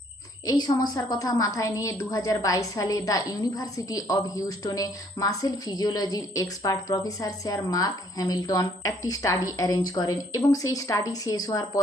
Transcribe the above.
এই সমস্যার কথা মাথায় নিয়ে 2022 সালে the university of হিউস্টনে muscle ফিজিওলজির expert professor sir Mark Hamilton একটি স্টাডি অ্যারেঞ্জ করেন এবং সেই স্টাডি শেষ হওয়ার পর।